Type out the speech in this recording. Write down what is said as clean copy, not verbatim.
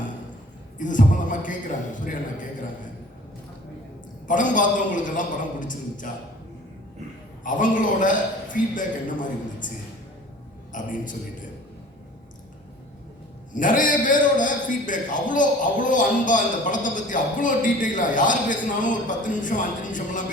இது சம்மந்தமாக கேட்குறாங்க, சூர்யா அண்ணா கேட்குறாங்க, படம் பார்த்தவங்களுக்கெல்லாம் படம் பிடிச்சிருந்துச்சா, அவங்களோட ஃபீட்பேக் என்ன மாதிரி இருந்துச்சு அப்படின்னு சொல்லிட்டு நிறைய பேரோட ஃபீட்பேக் அவ்வளோ அவ்வளோ அன்பாக இந்த படத்தை பற்றி அவ்வளோ டீட்டெயிலாக யார் பேசினாலும் ஒரு 10 நிமிஷம் 5 நிமிஷம்லாம்.